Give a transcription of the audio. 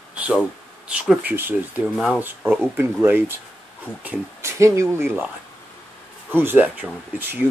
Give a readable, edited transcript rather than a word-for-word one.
So Scripture says their mouths are open graves who continually lie. Who's that, John? It's you.